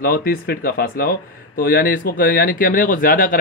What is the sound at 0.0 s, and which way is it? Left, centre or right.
Speech, left.